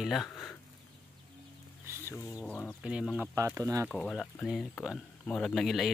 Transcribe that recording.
So kini mga pato na ako wala pa ni kuan, murag nang ila.